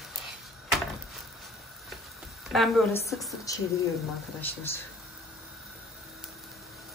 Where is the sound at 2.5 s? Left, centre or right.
Centre.